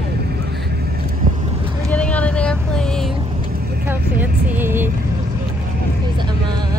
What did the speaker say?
We're getting on an airplane. Look how fancy. Here's Emma.